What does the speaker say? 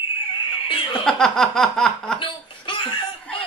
No.